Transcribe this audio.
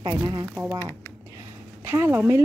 ไปนะคะ เพราะว่า ถ้าเราไม่